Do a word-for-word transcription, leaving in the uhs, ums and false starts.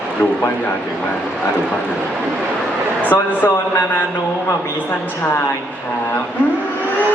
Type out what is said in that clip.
หนูป้ายยาเก่งมากอ่ะหนูป้ายยา โซนโซนนานานุมามีซันชายครับ